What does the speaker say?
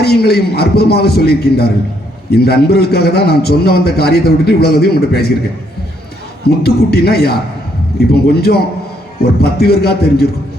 காரியங்களையும் அற்புதமாக சொல்லியிருக்கின்றார்கள். இந்த அன்பர்களுக்காக தான் நான் சொன்ன வந்த காரியத்தை விட்டுட்டு இவ்வளவு உங்கள்கிட்ட பேசியிருக்கேன். முத்துக்குட்டினா யார்? இப்போ கொஞ்சம் ஒரு 10 பேருக்காக தெரிஞ்சிருக்கும்.